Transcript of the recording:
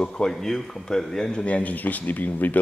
Look quite new compared to the engine. The engine's recently been rebuilt.